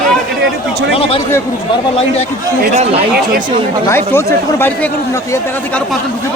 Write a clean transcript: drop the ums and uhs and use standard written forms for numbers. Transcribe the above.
না, বাইরে থেকে করুক, বারবার লাইনটা একই। এটা লাইভ চলছে। লাইভ চলছে, একটু বাইরে থেকে করুক না, এর দেখা থেকে আরো পাঁচজন ঢুকে।